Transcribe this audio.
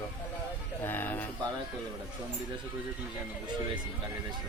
হ্যাঁ। বাড়ায় করে বেড়া চণ্ডীদাসে কইছে তুমি জানো বসে রয়েছি কালিদাস।